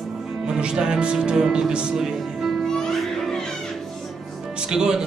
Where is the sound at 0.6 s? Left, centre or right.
Right.